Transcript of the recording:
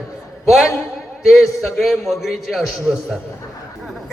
पण ते सगळे मगरीचे अश्रू असतात.